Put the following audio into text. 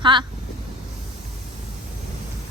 Ha.